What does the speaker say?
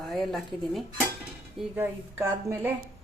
Oil ಹಾಕಿದ್ದೀನಿ. ಈಗ ಇದಕ್ಕಾದ್ಮೇಲೆ.